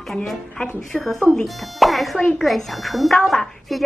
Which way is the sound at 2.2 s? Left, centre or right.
Centre.